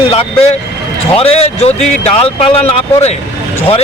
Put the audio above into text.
লাগবে। ঝড়ে যদি ডালপালা না পড়ে, ঝড়ে।